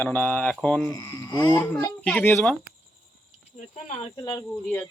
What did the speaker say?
কেননা এখন গুড় কি কি দিয়েছো মা? এটা নারকেল আর গুড়ই আছে।